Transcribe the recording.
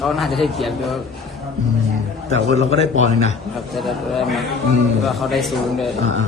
เขาน่าจะได้เปรียบด้วย แต่ว่าเราก็ได้ปอนด์หนึ่งนะ ครับจะได้มาว่าเขาได้สูงด้วย